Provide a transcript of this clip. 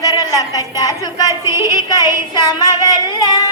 ಅದರಲ್ಲ ಕಷ್ಟ ಸುಖ ಸಿಹಿ ಕೈ ಸಮವೆಲ್ಲ.